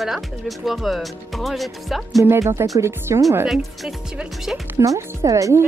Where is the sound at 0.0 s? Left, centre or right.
Centre.